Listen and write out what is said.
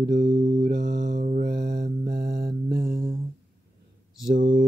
Do, da, re, me, ne. Zo.